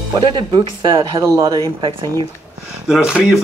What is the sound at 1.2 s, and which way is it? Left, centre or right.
Speech, right.